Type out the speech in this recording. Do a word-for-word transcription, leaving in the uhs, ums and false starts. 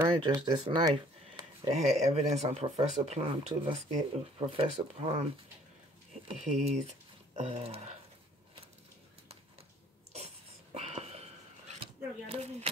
Strangers, this knife that had evidence on Professor Plum too. Let's get Professor Plum. He's uh.